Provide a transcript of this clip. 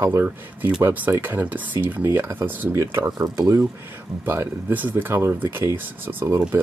Color. The website kind of deceived me. I thought this was going to be a darker blue, but this is the color of the case, so it's a little bit